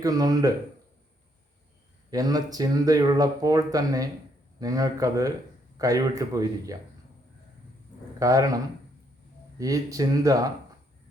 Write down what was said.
ക്കുന്നുണ്ട് എന്ന ചിന്തയുള്ളപ്പോൾ തന്നെ നിങ്ങൾക്കത് കൈവിട്ടു പോയിരിക്കാം. കാരണം ഈ ചിന്ത.